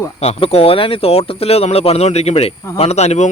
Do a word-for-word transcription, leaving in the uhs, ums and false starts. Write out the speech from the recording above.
ആ, അപ്പൊ കോലാനി തോട്ടത്തിൽ നമ്മൾ പണിതുകൊണ്ടിരിക്കുമ്പോഴേ പണ്ടത്തെ അനുഭവം.